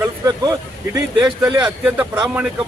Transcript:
ಕಳಿಸ್ಬೇಕು. ಇಡೀ ದೇಶದಲ್ಲಿ ಅತ್ಯಂತ ಪ್ರಾಮಾಣಿಕ.